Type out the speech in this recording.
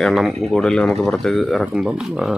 എണ്ണം കൂടുതൽ നമുക്ക് പുറത്തേക്ക് ഇറക്കുമ്പം.